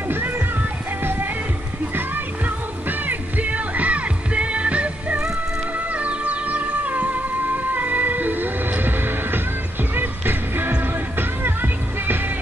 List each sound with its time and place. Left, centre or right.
2.9 s music: right